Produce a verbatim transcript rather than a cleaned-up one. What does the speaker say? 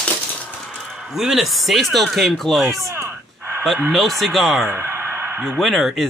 Even a Seisto came close, but no cigar. Your winner is.